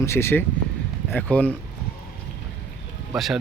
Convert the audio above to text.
শেষে এখন বাসার।